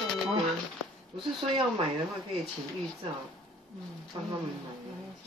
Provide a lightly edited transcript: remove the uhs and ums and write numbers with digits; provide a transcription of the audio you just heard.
我是说要买的话，可以请玉照帮他们买。